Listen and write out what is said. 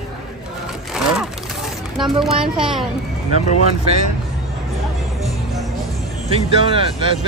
Huh? Number one fan. Number one fan? Pink Donut, Las